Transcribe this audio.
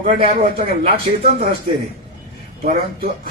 ಒಗ್ಗರಣೆ ಯಾರು ಹಚ್ಚಂಗಿಲ್ಲ, ಲಾಕ್ ಸಿಗುತ್ತಂತ ಹಚ್ತೀರಿ. ಪರಂತು.